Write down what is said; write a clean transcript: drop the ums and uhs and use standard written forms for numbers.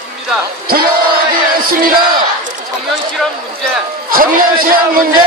두려워하지 않습니다. 청년 실업 문제. 청년 실업 문제.